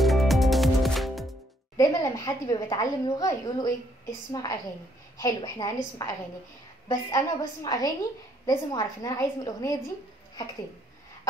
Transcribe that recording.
دايما لما حد بيبقى بيتعلم لغة يقولوا إيه؟ اسمع أغاني. حلو، إحنا هنسمع أغاني، بس أنا بسمع أغاني لازم اعرف ان أنا عايز من الأغنية دي حاجتين.